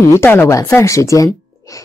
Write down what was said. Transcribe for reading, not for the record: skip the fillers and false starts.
于到了晚饭时间。